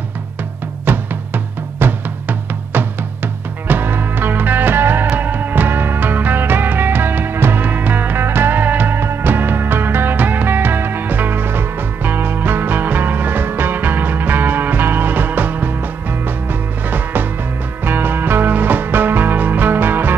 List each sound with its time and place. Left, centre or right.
0.8 s music: right
16.9 s music: right